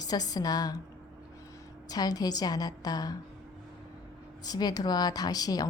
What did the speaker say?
있었으나 잘 되지 않았다. 집에 돌아와 다시.